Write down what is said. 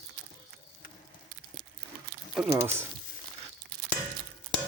Раз.